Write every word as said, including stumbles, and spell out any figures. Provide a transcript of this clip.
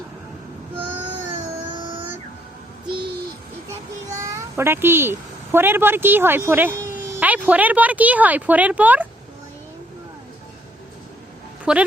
Four, এটা কি গো? ওটা কি? ফোরের পর কি হয়? ফোরে, এই ফোরের পর কি হয়? ফোরের পর, ফোরের।